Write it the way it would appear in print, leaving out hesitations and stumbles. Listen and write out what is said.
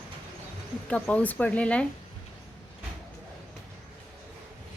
इतका पाऊस पडलेला आहे.